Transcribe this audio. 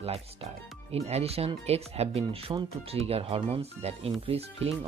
lifestyle. In addition, eggs have been shown to trigger hormones that increase feeling